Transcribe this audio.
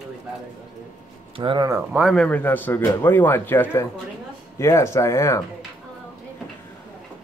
Really matter, does it? I don't know. My memory's not so good. What do you want, Justin? Are you recording us? Yes, I am. Okay. Hello.